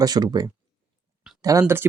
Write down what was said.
1100 रुपये. त्यानंतरची.